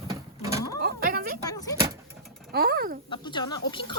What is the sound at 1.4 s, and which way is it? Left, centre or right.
Vehicle, centre.